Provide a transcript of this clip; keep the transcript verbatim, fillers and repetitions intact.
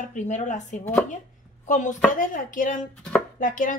Primero la cebolla, como ustedes la quieran, la quieran.